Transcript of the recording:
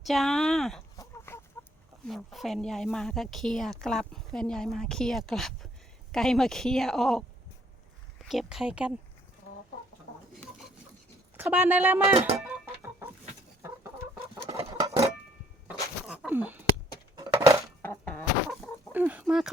จ้า แฟนยายมาก็เคลียร์กลับ แฟนยายมาเคลียร์กลับ ไก่มาเคลียร์ออก เก็บไข่กัน เข้าบ้านได้แล้วมา มา